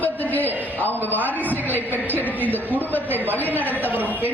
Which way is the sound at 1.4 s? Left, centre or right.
Right.